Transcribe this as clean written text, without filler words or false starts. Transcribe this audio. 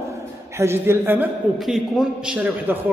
حاجز ديال الأمان، وكيكون شارع واحد آخر.